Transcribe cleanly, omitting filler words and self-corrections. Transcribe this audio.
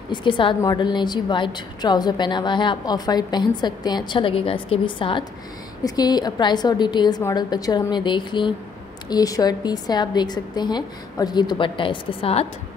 इसके साथ मॉडल ने जी वाइट ट्राउज़र पहना हुआ है, आप ऑफ वाइट पहन सकते हैं, अच्छा लगेगा इसके भी साथ। इसकी प्राइस और details, model picture हमने देख ली। ये शर्ट पीस है, आप देख सकते हैं, और ये दुपट्टा है इसके साथ।